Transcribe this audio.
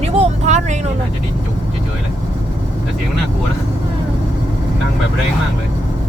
นี่โบมทานเองเนาะ น่าจะดินจุกเฉยๆเลย แต่เสียงมันน่ากลัวนะ ดังแบบแรงมากเลย